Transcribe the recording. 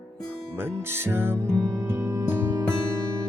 มันช้ำ